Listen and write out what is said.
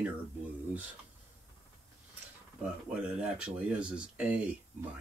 Blues, but what it actually is is A minor.